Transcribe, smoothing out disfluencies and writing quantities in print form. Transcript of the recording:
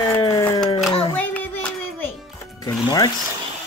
Oh, wait. Candy marks.